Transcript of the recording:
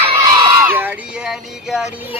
गाडी आली, गाडी.